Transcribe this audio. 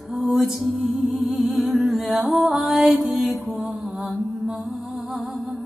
透进了爱的光芒。